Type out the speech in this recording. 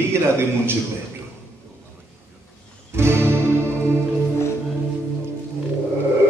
Pira di Muncibeddu.